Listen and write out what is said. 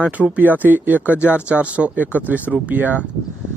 60 રૂપિયાથી 1431 રૂપિયા.